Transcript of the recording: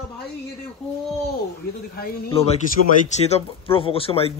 भाई ये देखो, ये तो दिखाई नहीं। लो भाई किसी को माइक चाहिए तो प्रो फोकस का माइक।